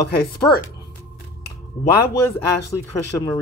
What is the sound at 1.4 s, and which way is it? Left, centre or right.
Finger snapping, left.